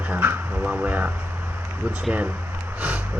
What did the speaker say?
Siya. So, mamaya, goods na yan.